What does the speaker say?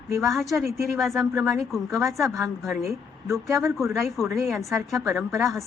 विवाहाच्या रीतिरिवाजांप्रमाणे कुंकवाचा भांग भरणे, डोक्यावर कुरडाई फोडणे यांसारख्या परंपरा.